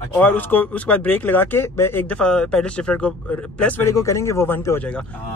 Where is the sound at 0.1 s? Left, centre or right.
Centre.